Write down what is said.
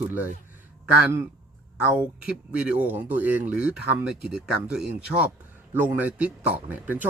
สุดเลย การเอาคลิปวิดีโอของตัวเองหรือทำในกิจกรรมตัวเองชอบลงใน TikTok เนี่ยเป็นช่อง